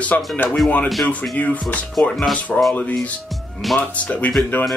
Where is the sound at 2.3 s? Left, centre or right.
Left.